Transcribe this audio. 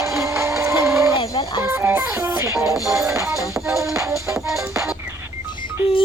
I ten level, a jestem super mocny w to.